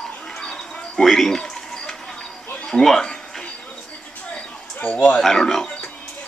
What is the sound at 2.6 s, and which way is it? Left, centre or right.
Speech, centre.